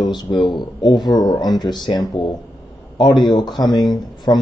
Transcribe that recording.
Will over or undersample audio coming from